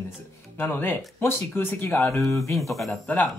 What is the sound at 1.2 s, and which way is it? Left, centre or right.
Speech, left.